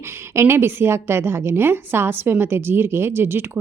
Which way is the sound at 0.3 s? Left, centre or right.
Right.